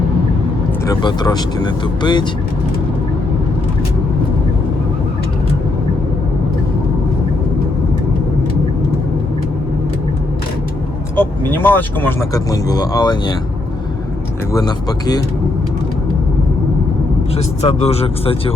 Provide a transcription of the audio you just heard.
Треба трошки не тупить. Оп, мінімалочку можна катнуть було, але ні. Якби навпаки. Щось це дуже, кстати,